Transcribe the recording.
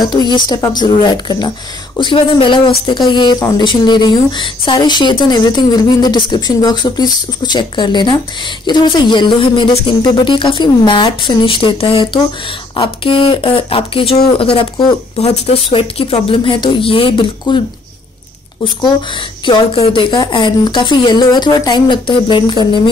तो ये स्टेप आप ज़रूर ऐड करना। उसके बाद मैं बेला वोस्ते का ये फाउंडेशन ले रही हूँ। सारे shades and everything will be in the description box, तो प्लीज़ उसको चेक कर लेना। ये थोड़ा सा येलो है मेरे स्किन पे, बट ये काफ़ी मैट फिनिश देता है। तो आपके जो अगर आपको बहुत ज़्यादा स्वेट की प्रॉब्लम है तो ये बिल्कुल उसको क्योर कर देगा। एंड काफ़ी येलो है, थोड़ा टाइम लगता है ब्लेंड करने में।